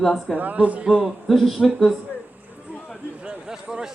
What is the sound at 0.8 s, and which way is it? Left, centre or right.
Speech, centre.